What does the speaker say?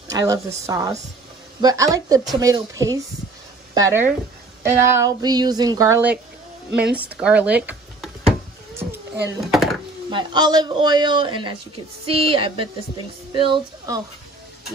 I love the sauce, but I like the tomato paste better. And I'll be using garlic, minced garlic, and my olive oil. And as you can see, I bet this thing spilled. Oh.